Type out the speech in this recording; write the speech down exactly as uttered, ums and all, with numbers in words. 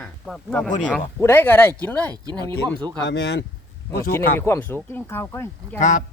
ของผู้นี้บ่ ผู้ใดก็ได้กินเลย กินให้มีความสุขครับ แม่น ผู้สุข กินให้มีความสุข กินข้าวก่อน ครับ